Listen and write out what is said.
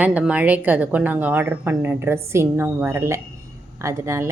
இந்த மழைக்கு அதுக்கும் நாங்கள் ஆர்டர் பண்ண ட்ரெஸ் இன்னும் வரலை. அதனால.